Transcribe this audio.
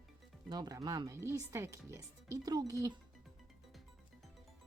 Dobra, mamy listek, jest i drugi.